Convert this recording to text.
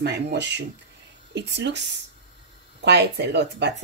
My mushroom. It looks quite a lot, but